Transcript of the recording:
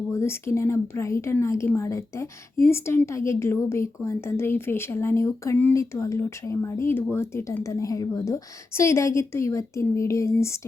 ಸ್ಕಿನ್ನನ್ನು brighten ಆಗಿ ಮಾಡುತ್ತೆ. ಇನ್ಸ್ಟೆಂಟಾಗಿ glow ಬೇಕು ಅಂತಂದರೆ ಈ ಫೇಶಿಯಲ್ನ ನೀವು ಖಂಡಿತವಾಗ್ಲೂ ಟ್ರೈ ಮಾಡಿ, ಇದು ವರ್ತ್ it ಅಂತಲೇ ಹೇಳ್ಬೋದು. ಸೊ ಇದಾಗಿತ್ತು ಇವತ್ತಿನ ವಿಡಿಯೋ.